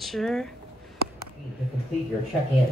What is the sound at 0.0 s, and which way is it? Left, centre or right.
Speech, centre.